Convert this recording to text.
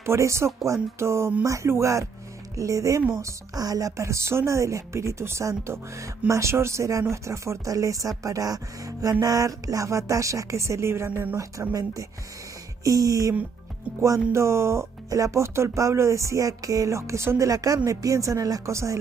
Por eso, cuanto más lugar le demos a la persona del Espíritu Santo, mayor será nuestra fortaleza para ganar las batallas que se libran en nuestra mente. Y cuando el apóstol Pablo decía que los que son de la carne piensan en las cosas de